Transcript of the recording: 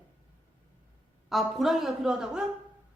아, 보랑이가 필요하다고요?